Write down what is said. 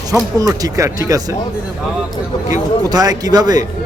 সম্পূর্ণ ঠিক আছে। কোথায় কিভাবে?